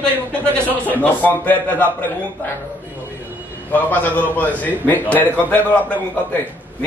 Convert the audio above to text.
¿Tú crees que son No conteste esa pregunta. Lo que pasa es que no lo puedo decir. Le contesto la pregunta a usted.